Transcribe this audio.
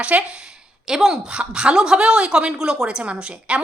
আসে এবং ভালোভাবেও এই কমেন্টগুলো করেছে মানুষে।